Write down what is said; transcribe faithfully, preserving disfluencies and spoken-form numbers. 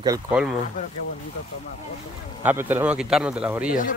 Que el colmo. Ah, pero qué bonito toma fotos. Ah, pero tenemos que quitarnos de las orillas.